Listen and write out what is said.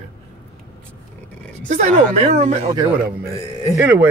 This ain't no mirror, man. Okay, whatever, man. Anyway.